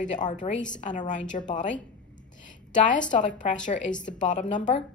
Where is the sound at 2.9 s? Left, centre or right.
Left.